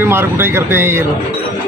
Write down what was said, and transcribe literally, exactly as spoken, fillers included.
मार कुटाई करते हैं ये लोग।